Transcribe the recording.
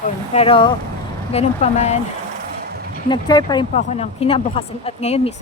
Pero ganun pa man, nag-try pa rin po ako ng kinabukasan at ngayon mismo.